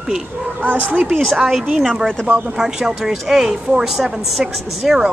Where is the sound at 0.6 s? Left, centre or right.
Right.